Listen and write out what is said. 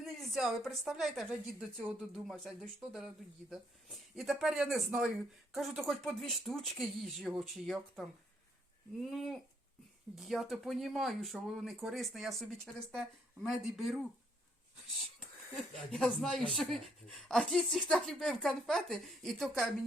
Нельзя, ви представляєте, вже дід до цього додумався, дійшло даже до діда. І тепер я не знаю, кажу, то хоч по дві штучки їж його, чи як там. Ну, я то понімаю, що воно не корисне, я собі через те мед і беру. Я знаю, що. А дід завжди любив конфети, і то мені.